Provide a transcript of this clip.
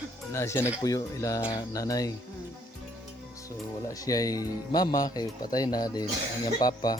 Na siya nagpuyo ila nanay. So wala siya mama kay patay na din ang iyang papa.